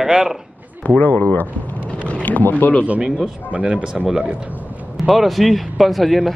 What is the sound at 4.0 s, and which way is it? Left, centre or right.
Speech, centre.